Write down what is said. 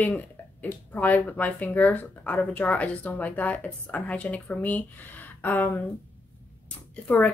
A product with my fingers out of a jar, I just don't like that. It's unhygienic for me. For